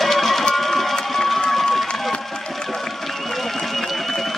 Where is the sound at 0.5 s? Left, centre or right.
Centre.